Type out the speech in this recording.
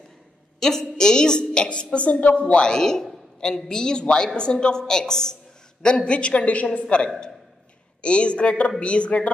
If A is X percent of Y and B is Y percent of X, then which condition is correct? A is greater, B is greater,